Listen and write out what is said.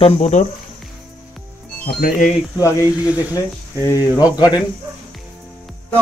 Bhutan border. আপনি এই একটু আগে এইদিকে দেখলে এই রক গার্ডেন।